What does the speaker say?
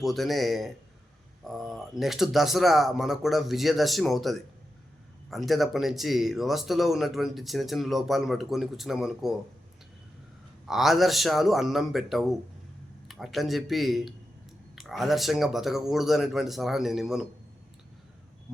పోతేనే నెక్స్ట్ దసరా మనకు కూడా విజయదశమి అవుతుంది. అంతే తప్ప నుంచి వ్యవస్థలో ఉన్నటువంటి చిన్న చిన్న లోపాలు పట్టుకొని కూర్చున్నామనుకో, ఆదర్శాలు అన్నం పెట్టవు. అట్లని చెప్పి ఆదర్శంగా బతకకూడదు అనేటువంటి సలహా నేను ఇవ్వను.